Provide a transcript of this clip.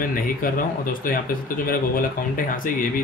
मैं नहीं कर रहा हूँ। और दोस्तों यहाँ पे सकते हो जो मेरा गूगल अकाउंट है यहाँ से ये भी।